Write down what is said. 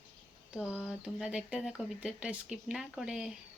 তো তোমরা দেখতে থাকো ভিডিওটা স্কিপ না করে।